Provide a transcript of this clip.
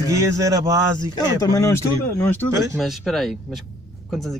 Português era básico. É, pá, Ela também não incrível. estuda, não estuda. Mas espera aí, mas quantos anos